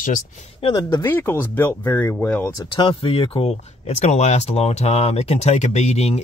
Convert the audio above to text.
Just, you know, the vehicle is built very well. It's a tough vehicle. It's going to last a long time. It can take a beating.